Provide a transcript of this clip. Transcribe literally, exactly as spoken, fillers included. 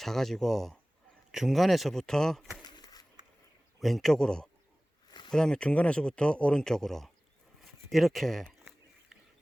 사가지고 중간에서부터 왼쪽으로, 그 다음에 중간에서부터 오른쪽으로 이렇게.